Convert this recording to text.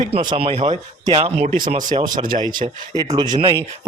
ટ્રાફિકનો સમય હોય ત્યાં મોટી સમસ્યાઓ સર્જાય છે. એટલું જ નહીં.